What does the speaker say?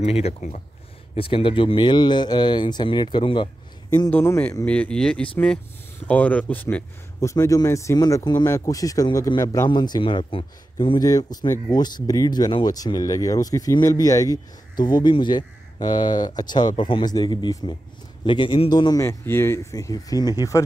में ही रखूँगा। इसके अंदर जो मेल इंसेमिनेट करूँगा, इन दोनों में ये इसमें और उसमें जो मैं सीमन रखूँगा, मैं कोशिश करूँगा कि मैं ब्राह्मण सीमन रखूँ, क्योंकि मुझे उसमें गोश्त ब्रीड जो है ना वो अच्छी मिल जाएगी और उसकी फ़ीमेल भी आएगी तो वो भी मुझे अच्छा परफॉर्मेंस देगी बीफ में। लेकिन इन दोनों में ये हीफर।